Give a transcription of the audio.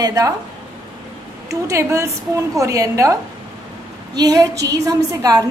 Maida, 2 tablespoon coriander, ये है चीज़, हम इसे गार्निश।